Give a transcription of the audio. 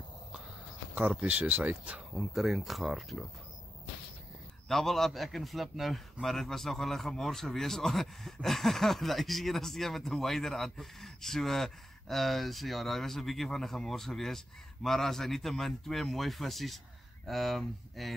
Karpie soos hy het omtrent gehardloop. Double up ek en Flip nou, maar dit was nog hulle gemors gewees. Hy is hier as een met 'n wader aan. So ja, daai was 'n bietjie van 'n gemors gewees, maar as hy nietemin twee mooi visse. En